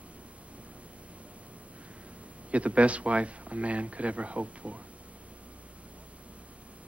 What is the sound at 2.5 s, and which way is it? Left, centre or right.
A woman's voice, right.